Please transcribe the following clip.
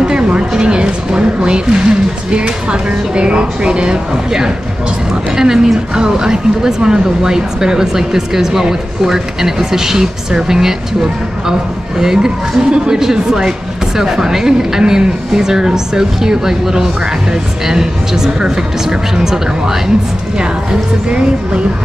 Their marketing is on point. It's very clever, very creative. Yeah. Just love it. And I mean, oh, I think it was one of the whites, but it was like, this goes well with pork, and it was a sheep serving it to a pig, which is like so funny. I mean, these are so cute, like little graphics and just perfect descriptions of their wines. Yeah, and it's a very laid